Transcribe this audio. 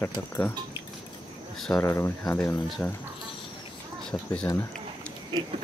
टक्क सरहरू पनि खाँदै हुनुहुन्छ सबैजना।